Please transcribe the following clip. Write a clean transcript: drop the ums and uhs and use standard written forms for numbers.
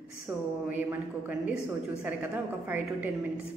So ఏమనుకోకండి. So చూసారు కదా, ఒక 5 to 10 minutes.